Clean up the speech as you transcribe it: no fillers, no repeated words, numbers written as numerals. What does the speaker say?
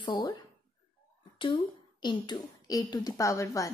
4, 2 into 8 to the power 1.